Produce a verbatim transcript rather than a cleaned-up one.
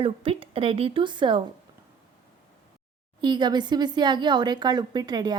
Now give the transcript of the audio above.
Uppittu ready to serve. ಈಗ ಬಿಸಿ ಬಿಸಿಯಾಗಿ ಅವರೆಕಾಳು ಉಪ್ಪಿಟ್ಟು ರೆಡಿ.